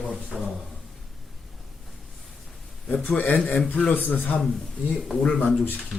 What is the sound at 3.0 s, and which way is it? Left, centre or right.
Speech, left.